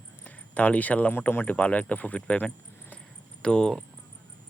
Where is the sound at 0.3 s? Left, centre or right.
Left.